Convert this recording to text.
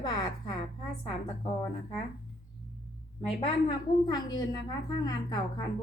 บาทค่ะ ผ้าสามตะกอนะคะ ไหมบ้านทางพุ่งทางยืนนะคะ ถ้างานเก่าคัน